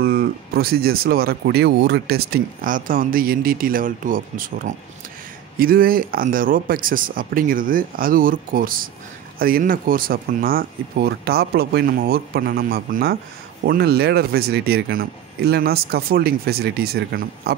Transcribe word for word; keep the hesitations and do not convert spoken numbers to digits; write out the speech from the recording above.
ப்ரொசீஜர்ஸில் வரக்கூடிய ஒரு டெஸ்டிங், அதான் வந்து entity level two அப்படின்னு சொல்கிறோம். இதுவே அந்த ரோப் அக்சஸ் அப்படிங்கிறது அது ஒரு கோர்ஸ். அது என்ன கோர்ஸ் அப்படின்னா, இப்போ ஒரு டாப்பில் போய் நம்ம ஒர்க் பண்ணணும் அப்படின்னா ஒன்று லேடர் ஃபெசிலிட்டி இருக்கணும், இல்லைன்னா ஸ்கஃபோல்டிங் ஃபெசிலிட்டிஸ் இருக்கணும்.